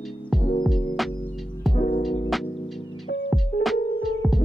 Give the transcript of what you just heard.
(no speech)